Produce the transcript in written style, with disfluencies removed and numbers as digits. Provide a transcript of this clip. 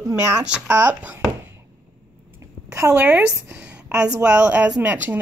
Match up colors as well as matching